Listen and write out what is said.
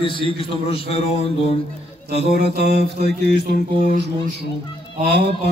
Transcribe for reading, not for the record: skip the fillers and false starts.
Της οίκης των προσφερόντων, τα δώρα ταύτα και εις τον κόσμο σου.